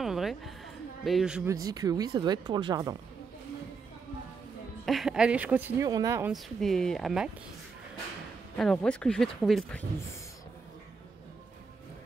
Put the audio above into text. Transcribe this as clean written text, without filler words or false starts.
En vrai. Mais je me dis que oui, ça doit être pour le jardin. Allez, je continue. On a en dessous des hamacs. Alors, où est-ce que je vais trouver le prix?